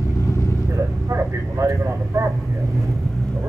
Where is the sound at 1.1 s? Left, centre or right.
Right.